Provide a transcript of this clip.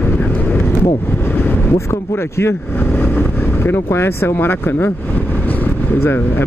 Bom, vou ficando por aqui. Quem não conhece é o Maracanã. Pois é, é